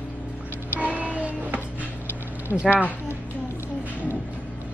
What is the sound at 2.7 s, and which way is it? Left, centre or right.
Speech, right.